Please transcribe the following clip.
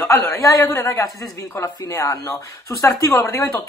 Allora, Yaya Touré, ragazzi, si svincola a fine anno. Su quest'articolo praticamente ho